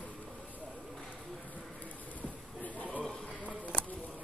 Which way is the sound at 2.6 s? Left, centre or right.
Left.